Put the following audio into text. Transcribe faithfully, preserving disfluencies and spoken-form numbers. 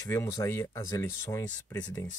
Tivemos aí as eleições presidenciais.